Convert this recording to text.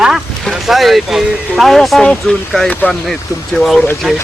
काय आहे ते थोडं समजून काय बांधणं आहेत तुमचे वावराचे.